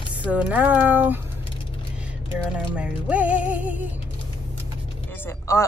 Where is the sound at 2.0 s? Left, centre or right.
Centre.